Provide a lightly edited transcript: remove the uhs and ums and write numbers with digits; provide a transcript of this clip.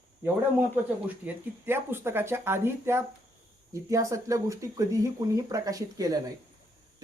एवढ्या महत्त्वाच्या गोष्टी आहेत की त्या पुस्तकाच्या आधी त्या इतिहासातल्या गोष्टी कधीही कुणीही प्रकाशित केल्या नाही.